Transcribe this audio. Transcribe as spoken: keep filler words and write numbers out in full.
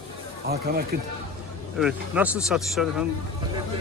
Hakan Akın. Evet. Nasıl satışlar efendim?